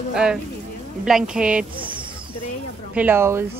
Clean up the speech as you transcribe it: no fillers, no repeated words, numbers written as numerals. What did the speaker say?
Blankets, pillows.